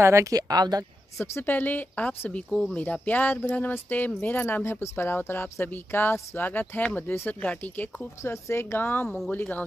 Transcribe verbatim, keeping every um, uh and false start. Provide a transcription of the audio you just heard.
की आवदा। सबसे पहले आप सभी को मेरा प्यार भरा नमस्ते। मेरा नाम है पुष्पा रावत और आप सभी का स्वागत है मधेश्वर घाटी के खूबसूरत से गांव मंगोली गांव।